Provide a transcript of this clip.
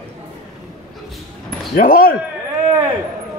Jawohl! Hey!